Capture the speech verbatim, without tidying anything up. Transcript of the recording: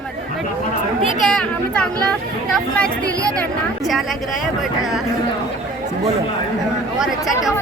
But ठीक आहे, आम्ही चांगला टफ मॅच दिली आहे त्यांना. अच्छा लग रहा है, बट और अच्छा टफ.